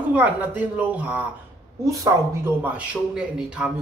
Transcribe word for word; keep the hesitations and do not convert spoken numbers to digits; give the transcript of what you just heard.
ခုကနှစ်သင်းလုံးဟာဦးဆောင်ပြီးတော့မှရှုံးတဲ့အနေအထားမျိုး။